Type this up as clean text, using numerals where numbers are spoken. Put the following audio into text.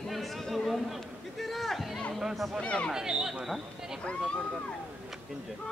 Support करणार. Support करणार.